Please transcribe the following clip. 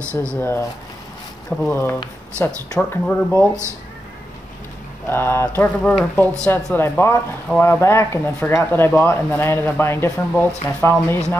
This is a couple of sets of torque converter bolts. Torque converter bolt sets that I bought a while back and then forgot that I bought, and then I ended up buying different bolts, and I found these now.